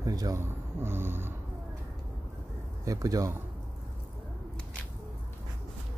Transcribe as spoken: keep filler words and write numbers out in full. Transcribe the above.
그죠? 어, 예쁘죠?